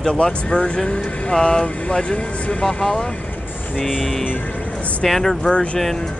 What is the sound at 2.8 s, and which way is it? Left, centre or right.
Speech, centre.